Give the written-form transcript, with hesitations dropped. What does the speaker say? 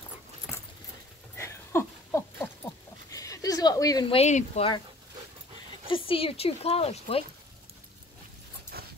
This is what we've been waiting for. To see your true colors, boy.